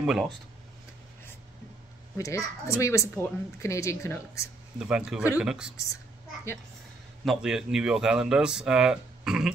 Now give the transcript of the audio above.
We lost. We did, because we were supporting the Canadian Canucks. The Vancouver Canucks. Yep. Not the New York Islanders.